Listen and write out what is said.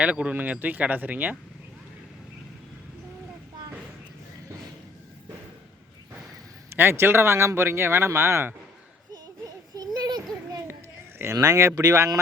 கையில் கொடுக்கணுங்க, தூக்கி கடாசுறீங்க. ஏன் சில்லறை வாங்காமல் போகிறீங்க? வேணாமா? என்னங்க இப்படி வாங்கினா?